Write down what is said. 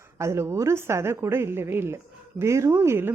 அதில் ஒரு சதை கூட இல்லவே இல்லை, வெறும் எலும்பு.